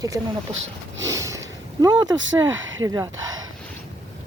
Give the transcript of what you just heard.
Тільки не написав. Ну, от і все, ребята.